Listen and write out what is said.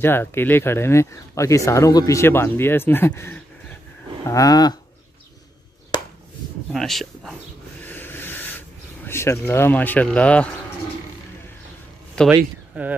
अकेले खड़े में, बाकी सारों को पीछे बांध दिया इसने। हाँ माशाल्लाह माशाल्लाह माशाल्लाह। तो भाई।